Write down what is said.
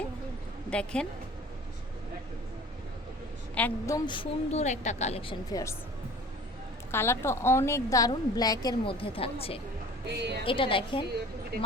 দেখেন, একদম সুন্দর একটা কালেকশন ভিউয়ার্স। কালারটা অনেক দারুণ, ব্ল্যাকের মধ্যে থাকছে। এটা দেখেন।